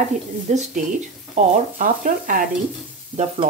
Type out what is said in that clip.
In this stage or after adding the flour.